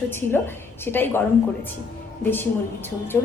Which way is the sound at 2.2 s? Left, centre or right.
Centre.